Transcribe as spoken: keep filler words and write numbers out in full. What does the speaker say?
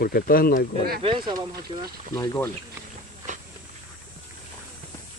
Porque entonces no hay goles. En defensa vamos a quedar. No hay goles.